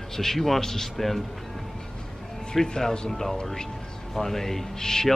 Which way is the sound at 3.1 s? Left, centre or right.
Centre.